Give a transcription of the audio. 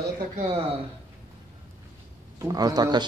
Ela tá com a... Ela tá com a